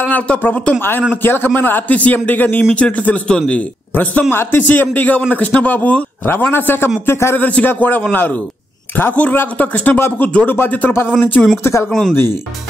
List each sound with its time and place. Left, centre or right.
0.1 s a man's voice: left
4.3 s a man's voice: left
7.3 s a man's voice: left